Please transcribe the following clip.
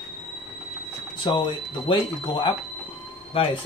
So the weight go up by.